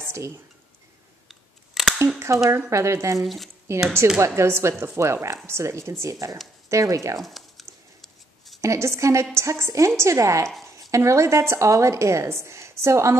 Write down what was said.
Ink color rather than, you know, to what goes with the foil wrap so that you can see it better. There we go. And it just kind of tucks into that. And really that's all it is. So on the